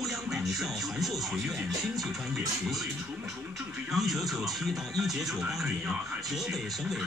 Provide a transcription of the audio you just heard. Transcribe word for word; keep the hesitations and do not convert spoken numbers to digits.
中央党校函授学院经济专业学习。一九九七到一九九八年，河北省委。